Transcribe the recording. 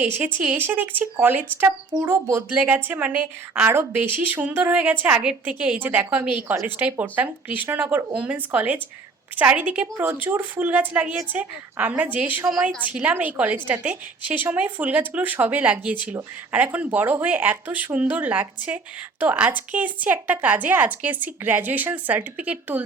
এসেছি, এসে দেখছি কলেজটা পুরো বদলে গেছে, মানে আরও বেশি সুন্দর হয়ে গেছে আগের থেকে। এই যে দেখো, আমি এই কলেজটাই পড়তাম, কৃষ্ণনগর ওমেন্স কলেজ। চারিদিকে প্রচুর ফুল গাছ লাগিয়েছে। আমরা যে সময় ছিলাম এই কলেজটাতে, সে সময় ফুল গাছগুলো সবে লাগিয়েছিল, আর এখন বড় হয়ে এত সুন্দর লাগছে। তো আজকে এসেছি একটা কাজে, আজকে এসেছি গ্র্যাজুয়েশন সার্টিফিকেট তুলতে।